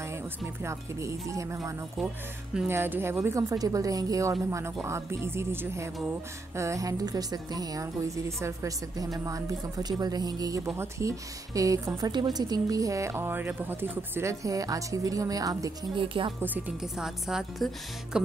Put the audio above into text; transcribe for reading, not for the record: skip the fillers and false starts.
उसमें फिर आपके लिए इजी है, मेहमानों को जो है वो भी कंफर्टेबल रहेंगे और मेहमानों को आप भी इजीली जो है वो हैंडल कर सकते हैं, उनको इजीली सर्व कर सकते हैं, मेहमान भी कंफर्टेबल रहेंगे। ये बहुत ही कंफर्टेबल सिटिंग भी है और बहुत ही खूबसूरत है। आज की वीडियो में आप देखेंगे कि आपको सिटिंग के साथ साथ।